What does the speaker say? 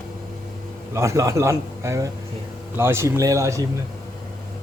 ร้อนร้อนร้อนไปไหม รอชิมเลยรอชิมเลย